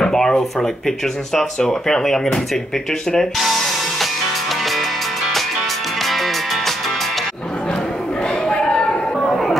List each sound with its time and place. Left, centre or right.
0.0 s speech: centre
3.3 s music: centre
7.6 s chatter: centre